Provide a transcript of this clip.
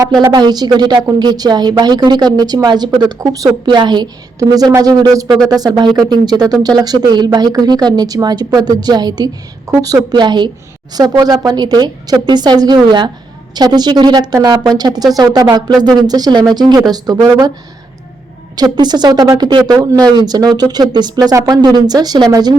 आपल्याला बाहीची घडी टाकून घ्यायची आहे. बाही घडी करण्याची माझी पद्धत खूप सोपी आहे. तुम्ही जर माझे व्हिडिओज बघत असाल बाही कटिंगचे, तर तुमच्या लक्षात येईल बाही घडी करण्याची माझी पद्धत जी आहे ती खूप सोपी आहे. सपोज आपण इथे 36 साईज घेऊया. छातीची घडी टाकताना आपण छातीचा चौथा भाग प्लस 1.5 इंच शिलाई मार्जिन घेत असतो, बरोबर? 36चा चौथा भाग किती येतो? 9 इंच. 9 चौक 36 प्लस आपण 1.5 इंच शिलाई मार्जिन.